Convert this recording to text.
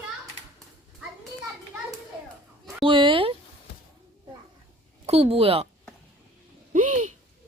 언니가 밀어주세요. 뭐해? 그거 뭐야?